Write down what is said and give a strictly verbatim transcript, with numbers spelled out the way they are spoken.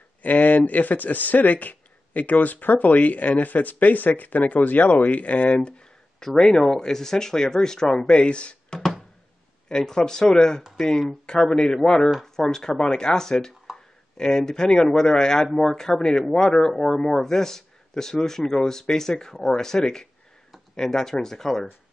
And if it's acidic, it goes purpley, and if it's basic, then it goes yellowy. And Drano is essentially a very strong base, and club soda, being carbonated water, forms carbonic acid. And depending on whether I add more carbonated water or more of this, the solution goes basic or acidic, and that turns the color.